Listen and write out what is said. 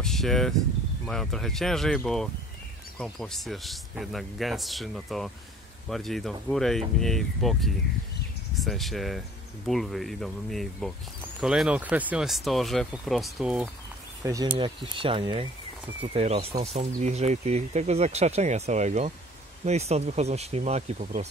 Się mają trochę ciężej, bo kompost jest jednak gęstszy, no to bardziej idą w górę i mniej w boki, w sensie bulwy idą mniej w boki. Kolejną kwestią jest to, że po prostu te ziemniaki w sianie, co tutaj rosną, są bliżej tego zakrzaczenia całego. No i stąd wychodzą ślimaki po prostu.